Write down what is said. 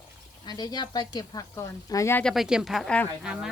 อ่ะเดี๋ยวย่าไปเก็บผักก่อน อ่ะย่าจะไปเก็บผักอ่ะ อ่ะมา